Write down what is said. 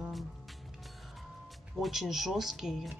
Очень жесткий.